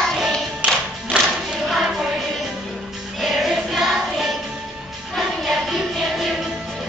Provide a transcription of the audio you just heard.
Nothing too hard for you. There is nothing, nothing that you can't do.